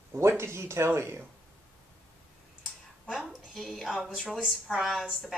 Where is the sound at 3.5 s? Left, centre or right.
Centre.